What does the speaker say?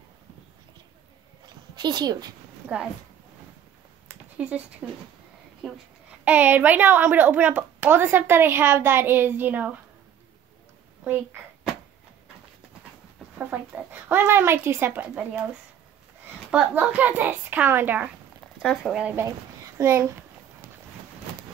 She's huge, guys. She's just huge, huge. And right now I'm going to open up all the stuff that I have that is, you know, like stuff like this. Or I might do separate videos. But look at this calendar. It's also really big. And then